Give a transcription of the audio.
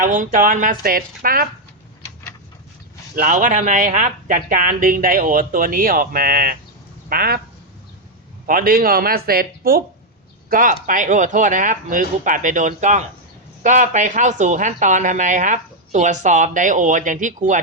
วงจรมาเสร็จปั๊บ เราก็ทำไมครับ จัดการดึงไดโอดตัวนี้ออกมา ปั๊บ พอดึงออกมาเสร็จปุ๊บ ก็ไปโอ้โทษนะครับ มือครูปัดไปโดนกล้อง ก็ไปเข้าสู่ขั้นตอนทำไมครับ ตรวจสอบไดโอดอย่างที่ครู